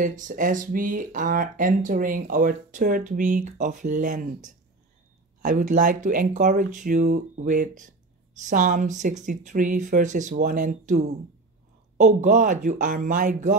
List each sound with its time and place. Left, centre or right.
0.0 s speech: right